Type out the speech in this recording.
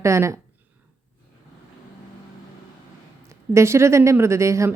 ദശരഥന്റെ മൃതദേഹം.